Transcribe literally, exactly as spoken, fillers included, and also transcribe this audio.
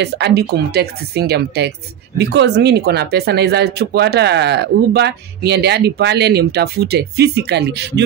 Hadi kumtext singemtext because mi niko na pesa, naweza chukua hata Uber niende hadi pale nimtafute physically juu.